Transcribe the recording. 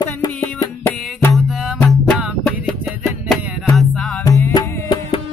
தண்ணி வந்து கௌதமத்தான் பிரிச்சதென்ன ராசாவே.